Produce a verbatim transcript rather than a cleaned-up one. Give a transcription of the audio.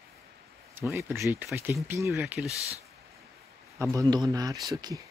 Não é, pelo jeito faz tempinho já que eles abandonaram isso aqui.